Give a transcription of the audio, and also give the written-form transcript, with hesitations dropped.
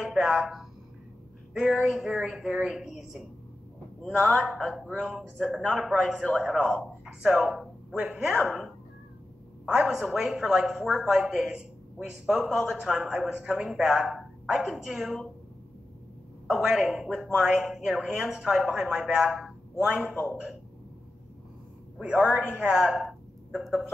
Back, very, very, very easy. Not a groom, not a bridezilla at all. So with him, I was away for like 4 or 5 days. We spoke all the time. I was coming back. I can do a wedding with my, hands tied behind my back, blindfolded. We already had the